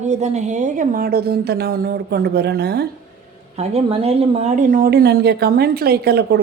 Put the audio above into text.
ಇದನ್ನು ಹೇಗೆ ಮಾಡೋದು ಅಂತ ನಾವು ನೋಡಿಕೊಂಡು ಬರೋಣ. ಹಾಗೆ ಮನೆಯಲ್ಲಿ ಮಾಡಿ ನೋಡಿ ನನಗೆ ಕಮೆಂಟ್, ಲೈಕೆಲ್ಲ ಕೊಡು.